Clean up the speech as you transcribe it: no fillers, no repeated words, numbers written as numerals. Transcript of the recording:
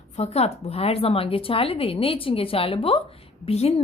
Fakat bu her zaman geçerli değil. Ne için geçerli bu?